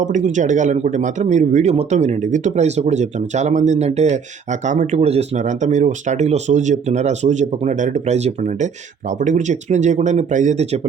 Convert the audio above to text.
Property గురించి అడగాలనుకుంటే మాత్రం మీరు వీడియో మొత్తం వినండి, విత్ ప్రైస్ కూడా చెప్తాను. చాలామంది ఏంటంటే ఆ కామెంట్లు కూడా చేస్తున్నారు, అంతా మీరు స్టార్టింగ్లో సోజ్ చెప్తున్నారు, ఆ సోజ్ చెప్పకుండా డైరెక్ట్ ప్రైస్ చెప్పండి అంటే ప్రాపర్టీ గురించి ఎక్స్ప్లెయిన్ చేయకుండా నేను ప్రైస్ అయితే చెప్పలేను.